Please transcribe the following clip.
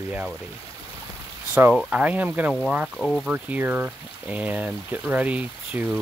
Reality. So I am going to walk over here and get ready to